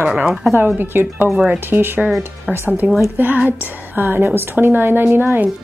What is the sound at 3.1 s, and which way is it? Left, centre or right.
Speech, right.